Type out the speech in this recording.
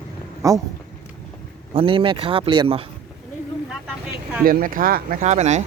เอ้า วันนี้แม่ค้าเปลี่ยนมา นี่ลูกค้าตามเองค่ะ เปลี่ยนแม่ค้าแม่ค้าไปไหน